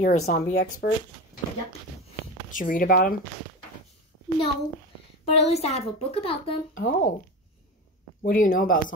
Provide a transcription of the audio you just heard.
You're a zombie expert? Yep. Did you read about them? No, but at least I have a book about them. Oh. What do you know about zombies?